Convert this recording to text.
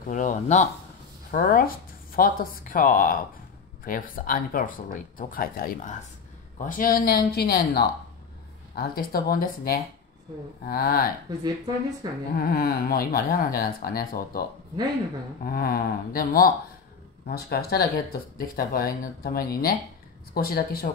クローの First Photoscope Fifth Anniversary と書いてあります。5周年記念のアーティスト本ですね。そう。はい。これ絶版ですかね。うん、もう今レアなんじゃないですかね、相当。ないのかな。うん、でも、もしかしたらゲットできた場合のためにね、少しだけ紹